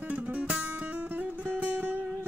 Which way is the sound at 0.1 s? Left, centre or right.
Right.